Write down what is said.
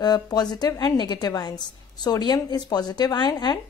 positive and negative ions. Sodium is positive ion and